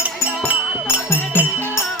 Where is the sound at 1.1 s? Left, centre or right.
Left.